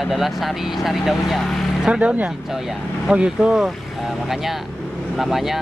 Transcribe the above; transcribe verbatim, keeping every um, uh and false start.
Adalah sari sari daunnya. Sari daunnya? Cincau ya. Oh gitu. Uh, makanya namanya.